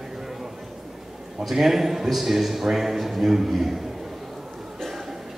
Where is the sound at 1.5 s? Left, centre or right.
Centre.